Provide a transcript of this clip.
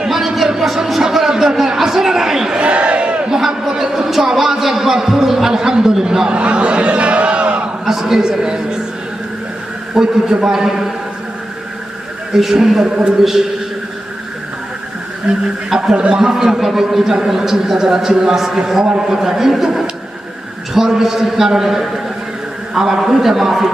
মালিকের প্রশংসা করার দরকার আছে না নাই? মহাব্বতের উচ্চ আওয়াজ একবার পড়ুন আলহামদুলিল্লাহ। আজকে ঐতিহ্যবাহী এই সুন্দর পরিবেশ, আপনার মাহফিল হবে এটার কোনো চিন্তাধারা ছিল না, আজকে হওয়ার কথা, কিন্তু ঝড় বৃষ্টির কারণে আবার দুইটা মাহফিল।